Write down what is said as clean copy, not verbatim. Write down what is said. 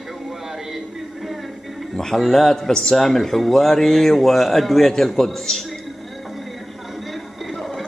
محلات بسام الحواري وأدوية القدس.